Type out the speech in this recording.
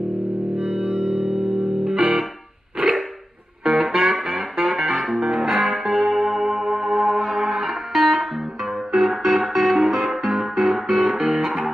(no speech)